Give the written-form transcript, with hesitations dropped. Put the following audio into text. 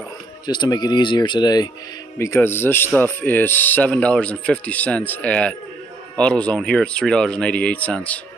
Just to make it easier today, because this stuff is $7.50 at AutoZone. Here it's $3.88.